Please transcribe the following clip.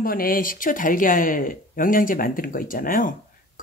번에 식초 달걀 영양제 만드는 거 있잖아요.